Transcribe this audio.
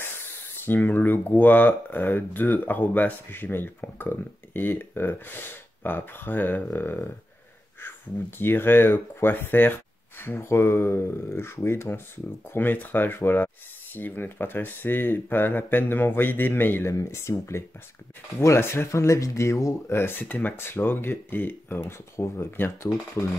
maximelegoua2@gmail.com et après je vous dirai quoi faire pour jouer dans ce court-métrage. Voilà. Si vous n'êtes pas intéressé, pas la peine de m'envoyer des mails, s'il vous plaît, parce que voilà, c'est la fin de la vidéo. C'était MaxLog et on se retrouve bientôt pour de